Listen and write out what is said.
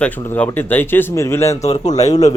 ఉంటుంది. కాబట్టి దయచేసి మీరు వీలైనంత వరకు లైవ్లో.